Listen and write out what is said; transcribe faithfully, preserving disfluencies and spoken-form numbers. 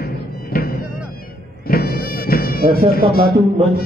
S F का platoon मंच।